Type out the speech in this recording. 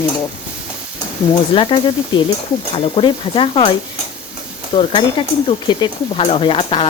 নেব। মশলাটা যদি তেলে খুব ভালো করে ভাজা হয়, তরকারিটা কিন্তু খেতে খুব ভালো হয় আর।